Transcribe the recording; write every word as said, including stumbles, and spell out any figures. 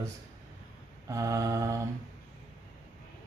Um,